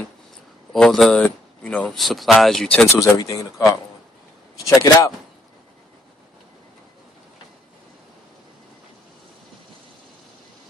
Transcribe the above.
All the, you know, supplies, utensils, everything in the car on. Let's check it out.